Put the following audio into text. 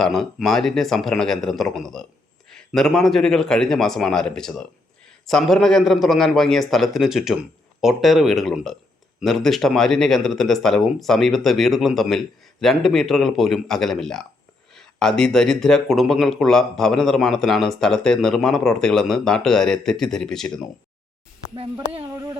ആണ് മാലിന്യ സംഭരണ കേന്ദ്രം തുടങ്ങുന്നത്. നിർമ്മാണ ജോലികൾ കഴിഞ്ഞ മാസമാണ് ആരംഭിച്ചത്. സംഭരണ കേന്ദ്രം തുടങ്ങാൻ വാങ്ങിയ സ്ഥലത്തിന് ചുറ്റും ഒട്ടേറെ വീടുകളുണ്ട്. നിർദ്ദിഷ്ട മാലിന്യ കേന്ദ്രത്തിന്റെ സ്ഥലവും സമീപത്തെ വീടുകളും തമ്മിൽ 2 മീറ്ററുകൾ പോലും അകലമില്ല. അതിദരിദ്ര കുടുംബങ്ങൾക്കുള്ള ഭവന നിർമ്മാണത്തിനാണ് സ്ഥലത്തെ നിർമ്മാണ പ്രവർത്തികളെന്ന് നാട്ടുകാരെ തെറ്റിദ്ധരിപ്പിച്ചിരുന്നു. മെമ്പർ ഞങ്ങളോട് ഇവിടെ.